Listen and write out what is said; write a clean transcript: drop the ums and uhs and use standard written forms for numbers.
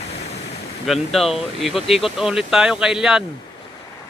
Ganda oh. Ikot-ikot ulit tayo kay Elian.